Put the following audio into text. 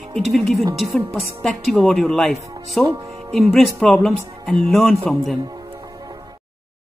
It will give you different perspective about your life. So embrace problems and learn from them.